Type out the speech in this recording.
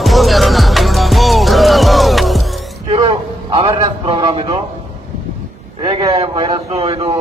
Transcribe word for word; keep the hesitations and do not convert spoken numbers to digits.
ಕಿರು awareness program ಇದು. ಹೇಗೆ ವೈರಸ್ ಇದು.